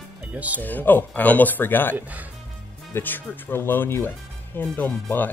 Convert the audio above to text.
I guess so. Oh, I almost forgot. The church will loan you a tandem bike.